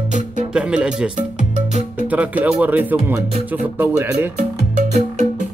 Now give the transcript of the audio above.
تعمل adjust. ال track الأول rhythm 1، شوف تطول عليه.